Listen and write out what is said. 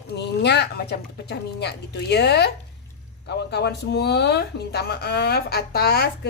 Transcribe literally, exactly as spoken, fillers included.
Minyak macam terpecah minyak gitu ya. Kawan-kawan semua, minta maaf atas.